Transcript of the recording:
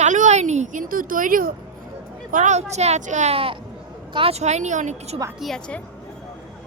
চালু হয়নি, কিন্তু তৈরি করা হচ্ছে। কাজ হয়নি, অনেক কিছু বাকি আছে।